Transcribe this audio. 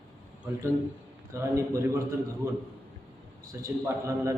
फलटणकरांनी परिवर्तन घडवून सचिन पाटलांना.